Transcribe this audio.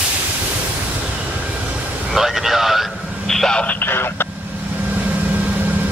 Lincoln Yard, South 2.